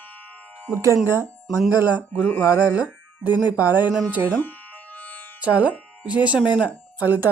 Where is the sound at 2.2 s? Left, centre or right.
Left.